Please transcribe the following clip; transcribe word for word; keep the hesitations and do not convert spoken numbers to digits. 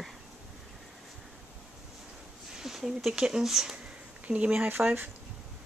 Play with the kittens. Can you give me a high five?